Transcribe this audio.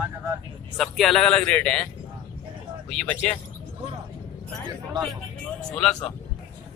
सबके अलग अलग रेट हैं। तो ये बच्चे 1600।